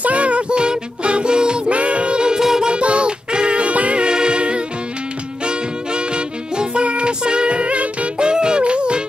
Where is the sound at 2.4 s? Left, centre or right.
Centre.